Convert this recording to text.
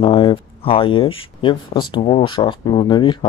նաև հայեր և ըստ որոշ աղբյուրների։